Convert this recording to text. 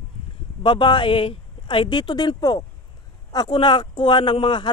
Babae, ay dito din po ako nakakuha ng mga.